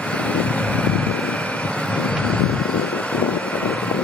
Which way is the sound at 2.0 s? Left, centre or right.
Centre.